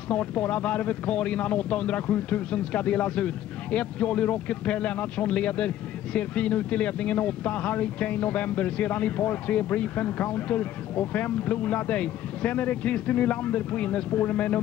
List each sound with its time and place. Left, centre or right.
0.1 s speech: left